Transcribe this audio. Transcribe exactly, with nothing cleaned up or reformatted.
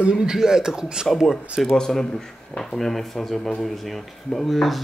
Fazendo dieta com sabor. Você gosta, né, bruxo? Ó pra minha mãe fazer o bagulhozinho aqui. Que bagulhozinho.